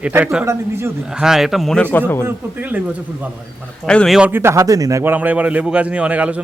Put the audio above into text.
এটা একটা আমি নিজেও দেখি। হ্যাঁ, এটা মনের কথা বল। করতে গেলে লেবু গাছের ফুল ভালো হয়, মানে একদম। এই অর্কিডটা হাতে নিন একবার। আমরা এবারে লেবু গাছ নিয়ে অনেক আলোচনা।